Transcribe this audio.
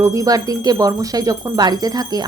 রবিবার দিনকে বর্মশাই যখন বাড়িতে থাকে,